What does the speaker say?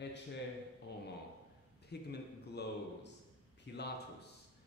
Ecce Homo, Pigment Glows, Pilatus.